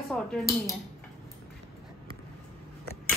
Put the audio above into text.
Sorted नहीं है.